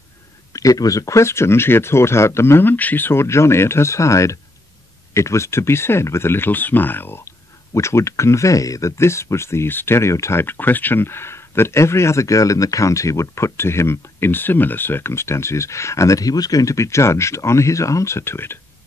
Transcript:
It was a question she had thought out the moment she saw Johnny at her side. It was to be said with a little smile, which would convey that this was the stereotyped question that every other girl in the county would put to him in similar circumstances, and that he was going to be judged on his answer to it.